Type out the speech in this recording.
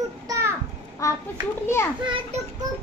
आपको सूट लिया? हाँ।